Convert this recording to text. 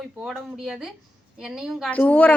போய் போட முடியாது, எண்ணெயும் காய்ச்ச. தூரம்.